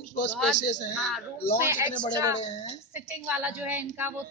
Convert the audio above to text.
बहुत स्पेशियस हैं, हाँ, रूम्स में लॉन्च इतने बड़े बड़े हैं। सिटिंग वाला जो है इनका वो।